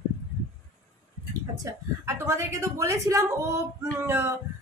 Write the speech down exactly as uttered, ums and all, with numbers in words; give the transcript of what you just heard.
আচ্ছা, আর তোমাদেরকে তো বলেছিলাম ও।